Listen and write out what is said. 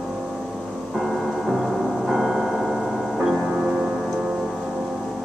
(no speech)